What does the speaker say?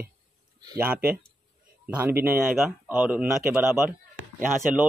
यहाँ पे धान भी नहीं आएगा और न के बराबर यहाँ से लो।